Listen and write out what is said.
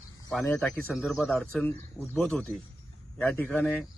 पाण्याच्या टाकी संदर्भात अडचण उद्भवत होती. या ठिकाणी.